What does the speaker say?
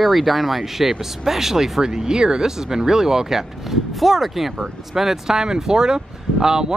Very dynamite shape, especially for the year. This has been really well kept. Florida camper. It spent its time in Florida. One